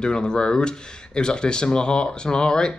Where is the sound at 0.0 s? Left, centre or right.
Left.